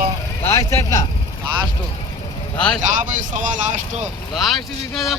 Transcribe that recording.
Last ఎట్లా? Last. Last. 50 ఇస్తావా last? Last.